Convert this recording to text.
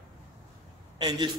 And just